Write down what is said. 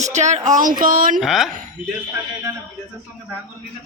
Mister অঙ্কন। হ্যাঁ।